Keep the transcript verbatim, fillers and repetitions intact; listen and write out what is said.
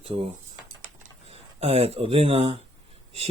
Tu Aet Odyna.